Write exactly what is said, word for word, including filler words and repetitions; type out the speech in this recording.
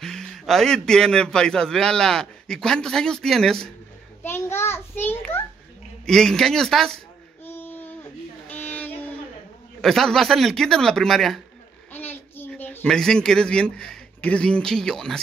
Ahí tiene, paisas, véanla. ¿Y cuántos años tienes? Tengo cinco. ¿Y en qué año estás? Mm, en, ¿Estás, vas en el kinder o en la primaria? En el kinder. Me dicen que eres bien, que eres bien chillona.